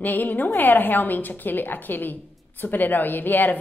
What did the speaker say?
Né? Ele não era realmente aquele super-herói, ele era